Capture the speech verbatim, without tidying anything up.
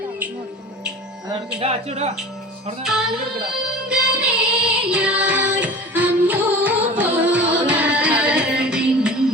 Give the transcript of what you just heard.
അച്ഛടാ. അമ്മോ.